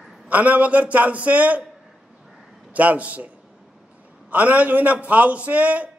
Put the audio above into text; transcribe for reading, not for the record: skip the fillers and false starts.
આના વગર ચાલશે? ચાલશે. આના વિના ફાવશે?